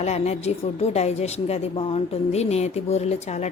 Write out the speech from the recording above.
Energy food, డైజెషన్గా అది బాగుంటుంది. నేతి బూరెలు చాలా.